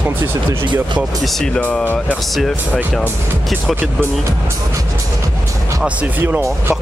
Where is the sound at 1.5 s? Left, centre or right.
Centre.